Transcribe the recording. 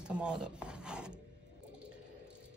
Questo modo.